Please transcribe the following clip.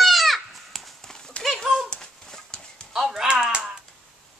Okay, home. All right.